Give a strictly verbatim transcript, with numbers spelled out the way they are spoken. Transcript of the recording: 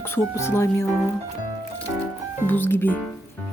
Soğuk bu slime ya. Buz gibi.